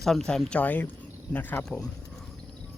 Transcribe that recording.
ซ่อมแซมจอยนะครับผม